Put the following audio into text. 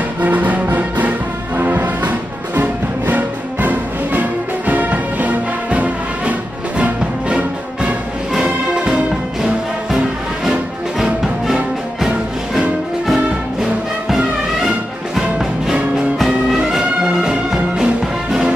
(no speech)